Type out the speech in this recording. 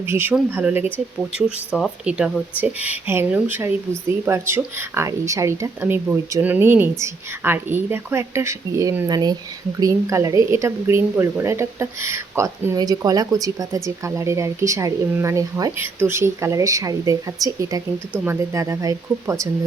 ভীষণ ভালো লেগেছে, প্রচুর সফট। এটা হচ্ছে হ্যান্ডলুম শাড়ি, বুঝতেই পারছো। আর এই শাড়িটা আমি বইয়ের জন্য নিয়ে নিয়েছি। আর এই দেখো একটা ইয়ে মানে গ্রিন কালারের, এটা গ্রিন বলবো না, এটা একটা ওই যে কলা কচি পাতা যে কালারের আর কি শাড়ি মানে হয়, তো সেই কালারের শাড়ি দেখাচ্ছে। এটা কিন্তু তোমাদের দাদা ভাইয়ের খুব পছন্দ।